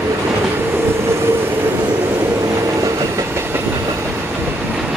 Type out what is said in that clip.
(no speech)